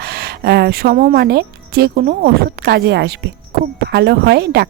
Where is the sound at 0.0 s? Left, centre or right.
Right.